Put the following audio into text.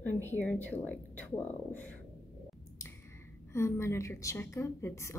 I'm here until like 12. Another checkup. It's